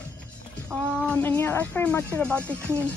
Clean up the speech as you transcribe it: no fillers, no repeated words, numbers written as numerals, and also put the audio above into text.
And yeah, that's pretty much it about the team.